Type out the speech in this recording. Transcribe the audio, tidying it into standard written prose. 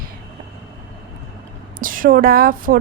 Soda.